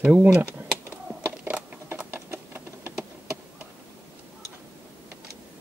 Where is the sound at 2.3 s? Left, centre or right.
Right.